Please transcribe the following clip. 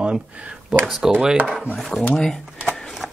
Box go away, knife go away.